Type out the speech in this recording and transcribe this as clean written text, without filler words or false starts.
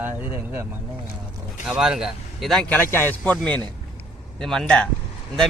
இது எங்கே மண்ணே பாருங்க, இதுதான் கிளைக்கான் எக்ஸ்போர்ட் மீன். இது மண்டை. இந்த.